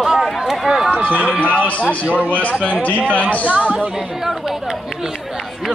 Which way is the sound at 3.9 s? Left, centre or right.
Centre.